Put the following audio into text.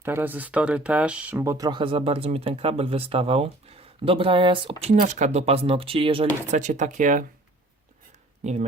Te rezystory też, bo trochę za bardzo mi ten kabel wystawał. Dobra jest obcinaczka do paznokci, jeżeli chcecie takie, nie wiem.